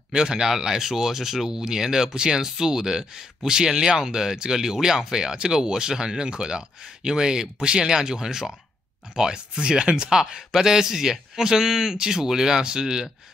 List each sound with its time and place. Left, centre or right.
0.1 s speech: centre